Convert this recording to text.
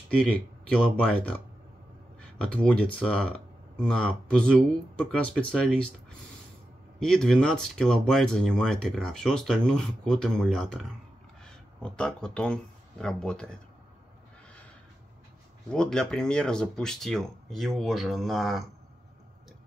4 килобайта отводится на ПЗУ ПК-специалист. И 12 килобайт занимает игра. Все остальное код эмулятора. Вот так вот он работает. Вот для примера запустил его же на